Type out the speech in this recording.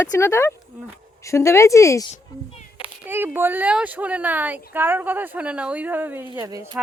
হচ্ছে না তোর? শুনতে পেয়েছিস? এই বললেও শোনে না, কারোর কথা শোনে না, ওইভাবে বেরিয়ে যাবে।